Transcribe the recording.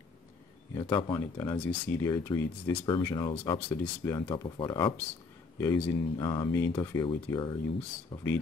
You tap on it, and as you see there, it reads, this permission allows apps to display on top of other apps you're using may interfere with your use of the.